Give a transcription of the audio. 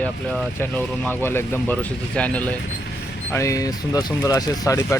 आपल्या चॅनलवरून मागवायला एकदम भरोशाचं चॅनल आहे आणि सुंदर सुंदर असे साडी पॅटर्न.